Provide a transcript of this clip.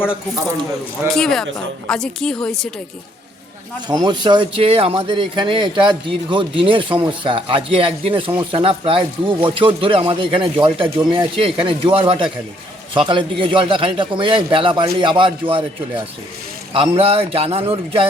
কি ব্যাপার, আজকে কি হয়েছেটা কি? সমস্যা হচ্ছে আমাদের এখানে এটা দীর্ঘ দিনের সমস্যা, আজকে একদিনের সমস্যা না, প্রায় 2 বছর ধরে আমাদের এখানে জলটা জমে আছে। এখানে জোয়ার ভাটা খেলে, সকালের দিকে জলটা খানিকটা কমে যায়, বেলা বাড়লেই আবার জোয়ারে চলে আসে। আমরা জানানোর।